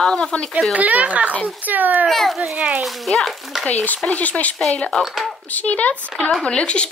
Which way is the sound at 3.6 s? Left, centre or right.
Left.